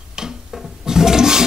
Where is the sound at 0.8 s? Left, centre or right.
Centre.